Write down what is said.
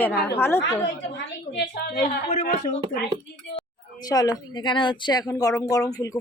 না, ভালো তো। চলো, এখানে হচ্ছে এখন গরম গরম ফুলকপি।